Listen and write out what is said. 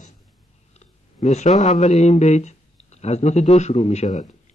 مصرع اول این بیت از نوت دو شروع می‌شود.